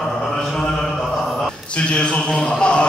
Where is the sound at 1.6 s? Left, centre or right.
Left.